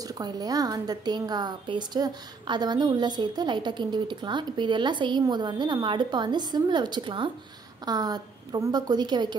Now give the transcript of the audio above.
வச்சுருக்கோம் இல்லையா அந்த தேங்காய் பேஸ்ட்டு, அதை வந்து உள்ளே சேர்த்து லைட்டாக கிண்டி விட்டுக்கலாம். இப்போ இதெல்லாம் செய்யும் போது வந்து நம்ம அடுப்பை வந்து சிம்மில் வச்சுக்கலாம். ரொம்ப கொதிக்க வைக்க.